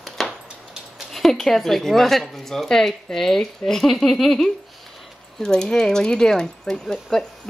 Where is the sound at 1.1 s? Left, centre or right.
Centre.